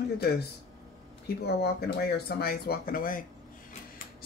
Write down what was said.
Look at this. People are walking away or somebody's walking away.